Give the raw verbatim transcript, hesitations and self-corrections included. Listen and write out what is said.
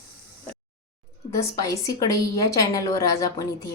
The spicy कढई या चॅनलवर आज आपण इथे.